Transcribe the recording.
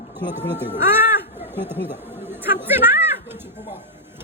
큰일 났다, 큰일 났다, 이거. 아! 큰일 났다, 큰일 났다. 잡지 마!